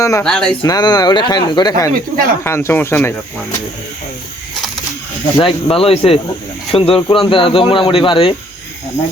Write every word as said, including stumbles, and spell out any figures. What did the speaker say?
না না না না, ওটা খান, ওটা খান, খান, সমস্যা নাই। যাক, ভালো হয়েছে, সুন্দর। কোরআন তেলাওয়াত তো মোটামুটি পারে।